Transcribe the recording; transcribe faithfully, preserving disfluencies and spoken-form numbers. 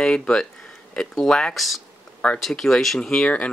But it lacks articulation here and